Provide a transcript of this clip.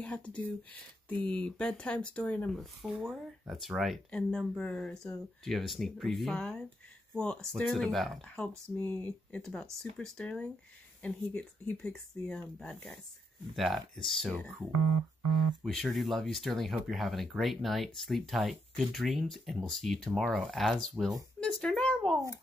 Have to do the bedtime story number 4. That's right. And number, so. Do you have a sneak preview? 5. Well, Sterling What's it about? Helps me. It's about Super Sterling, and he picks the bad guys. That is so cool. We sure do love you, Sterling. Hope you're having a great night. Sleep tight, good dreams, and we'll see you tomorrow, as will Mr. Narwhal.